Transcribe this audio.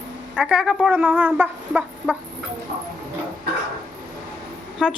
একা একা পড়ে নাও। হ্যাঁ, বাহ বাহ বাহ। হ্যাঁ।